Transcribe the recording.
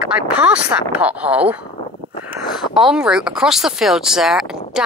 I passed that pothole en route across the fields there and